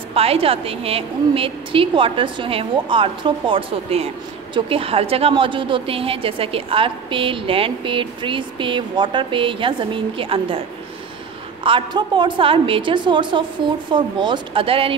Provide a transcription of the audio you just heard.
पाए जाते हैं उनमें 3/4 जो हैं वो आर्थ्रोपॉड्स होते हैं, जो कि हर जगह मौजूद होते हैं, जैसा कि अर्थ पे, लैंड पे, ट्रीज़ पे, वाटर पे या ज़मीन के अंदर। Arthropods are major source of food for most other।